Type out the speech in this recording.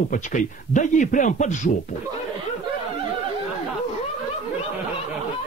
Опочкой, да ей прям под жопу.